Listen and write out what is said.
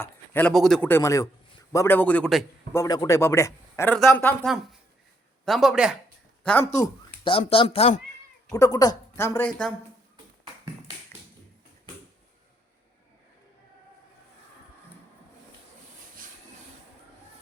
याला बघू दे कुठे मला. ह्यो बाबड्या बघू दे कुठे. बाबड्या कुठे? बाबड्या, अरे थांब थांब थांब थांब बाबड्या, थांब तू, थांब थांब थांब. कुठं कुठं? थांब रे थांब.